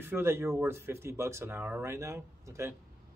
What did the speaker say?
You feel that you're worth $50 an hour right now, okay?